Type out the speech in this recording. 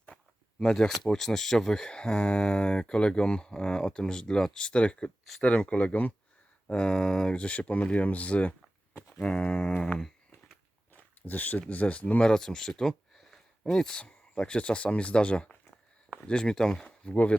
W mediach społecznościowych kolegom o tym, że dla czterem kolegom, że się pomyliłem ze numeracją szczytu. No nic, tak się czasami zdarza. Gdzieś mi tam w głowie.